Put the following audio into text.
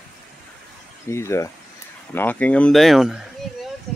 He's knocking them down.